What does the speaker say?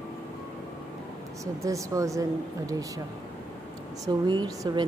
So this was in Odisha. So Veer Surendra.